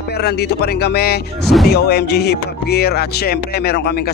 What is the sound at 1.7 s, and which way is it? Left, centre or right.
Speech, left.